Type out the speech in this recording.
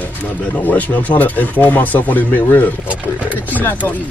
My bad. Don't rush me. I'm trying to inform myself on this McRib. That you're not going to eat.